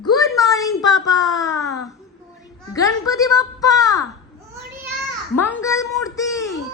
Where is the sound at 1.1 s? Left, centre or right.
Centre.